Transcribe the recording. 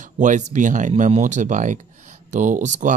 What is behind my motorbike. तो उसको।